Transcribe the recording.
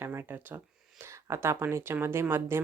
टमॅटोचं. आता आपण याच्यामध्ये मध्यम.